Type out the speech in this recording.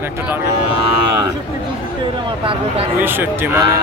একটা টার্গেট? 65 মানে।